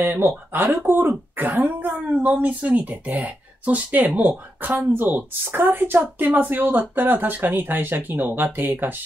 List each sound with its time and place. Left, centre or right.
0.0 s speech: right